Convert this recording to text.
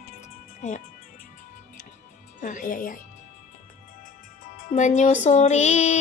Ayo. Nah, ya. Menyusuri.